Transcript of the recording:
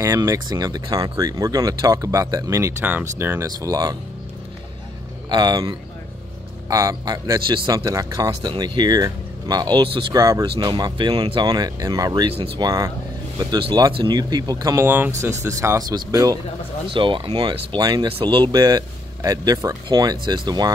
And mixing of the concrete. And we're going to talk about that many times during this vlog. That's just something I constantly hear. My old subscribers know my feelings on it and my reasons why. But there's lots of new people come along since this house was built. So I'm going to explain this a little bit at different points as to why.